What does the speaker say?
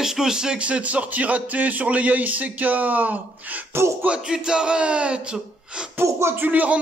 Qu'est-ce que c'est que cette sortie ratée sur Leya Iseka? Pourquoi tu t'arrêtes? Pourquoi tu lui rends